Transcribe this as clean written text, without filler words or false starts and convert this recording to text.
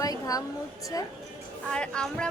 সবাই ঘাম মুছছে আর আমরা।